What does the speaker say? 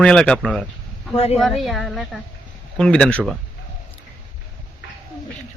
কোন এলাকা আপনারা? এলাকা। কোন বিধানসভা?